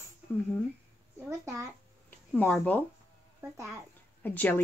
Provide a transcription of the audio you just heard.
Mm-hmm. What's that? Marble. What's that? A jelly.